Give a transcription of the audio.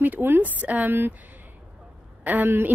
Mit uns.